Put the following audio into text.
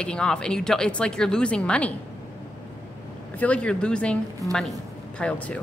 Taking off, and you don't, it's like you're losing money. I feel like you're losing money, pile two.